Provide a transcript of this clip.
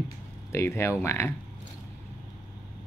tùy theo mã.